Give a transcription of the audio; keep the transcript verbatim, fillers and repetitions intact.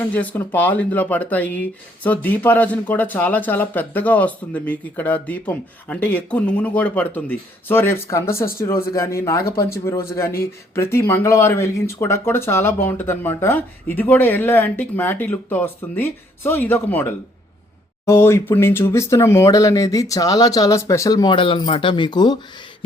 చేసుకున్న పాలు ఇందులో పడతాయి. సో దీపారాజన కూడా చాలా చాలా పెద్దగా వస్తుంది మీకు. ఇక్కడ దీపం అంటే ఎక్కువ నూనె కూడా పడుతుంది. సో రేపు స్కంద షష్ఠి రోజు కానీ, నాగపంచమి రోజు కానీ, ప్రతి మంగళవారం వెలిగించుకోవడానికి కూడా చాలా బాగుంటుంది అనమాట. ఇది కూడా ఎల్లో యాంటిక్ మ్యాటీ లుక్తో వస్తుంది. సో ఇదొక మోడల్. సో ఇప్పుడు నేను చూపిస్తున్న మోడల్ అనేది చాలా చాలా స్పెషల్ మోడల్ అనమాట మీకు.